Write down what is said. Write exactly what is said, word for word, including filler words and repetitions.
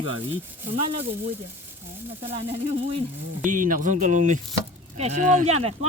ပါပြီ မမလက်ကိုမွေးတယ်ဟဲမဆလာနဲ့လေးမွေးနေ ဒီနောက်ဆုံးတစ်လုံးလေး ကဲရှိုးအောင်ရမယ်။